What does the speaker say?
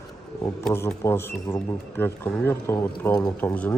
От про запас зробив 5 конвертів, відправлю там.